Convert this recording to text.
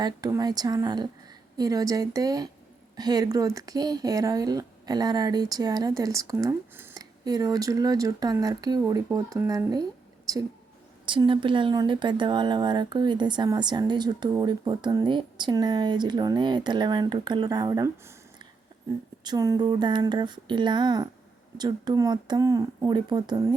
Back to my channel. ఈరోజైతే hair గ్రోత్కి hair oil ఎలా రెడీ చేయాలో తెలుసుకుందాం. ఈ రోజుల్లో జుట్టు అందరికీ ఊడిపోతుందండి. చిన్నపిల్లల నుండి పెద్దవాళ్ళ వరకు ఇదే సమస్య అండి. జుట్టు ఊడిపోతుంది. చిన్న ఏజ్లోనే తెల్ల వెంట్రుకలు రావడం, చుండ్రు, డాండ్రఫ్, ఇలా జుట్టు మొత్తం ఊడిపోతుంది.